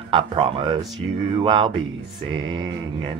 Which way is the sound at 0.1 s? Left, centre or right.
Centre.